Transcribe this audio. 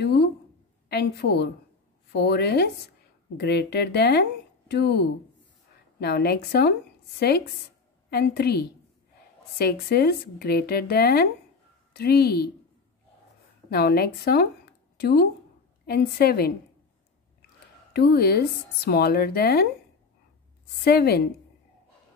2 and 4. 4 is greater than 2. Now next sum, 6 and 3. 6 is greater than 3. Now next sum, 2 and 7. 2 is smaller than 7.